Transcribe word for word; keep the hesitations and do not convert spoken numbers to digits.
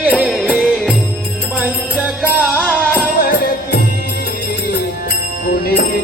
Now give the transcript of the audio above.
मंचकावरती कोणी.